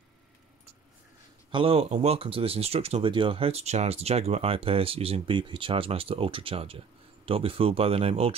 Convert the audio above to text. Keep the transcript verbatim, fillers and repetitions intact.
Hello and welcome to this instructional video how to charge the Jaguar I-Pace using B P Chargemaster Ultra Charger. Don't be fooled by the name Ultra.